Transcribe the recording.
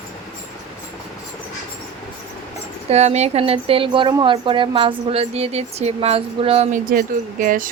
তো আমি এখানে তেল গরম হওয়ার পরে মাছগুলো দিয়ে দিচ্ছি। মাছগুলো আমি যেহেতু গ্যাস